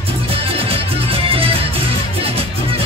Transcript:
(no speech)